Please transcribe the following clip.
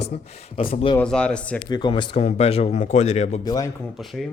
Особливо зараз, як в якомусь такому бежевому кольорі або біленькому пошиємо.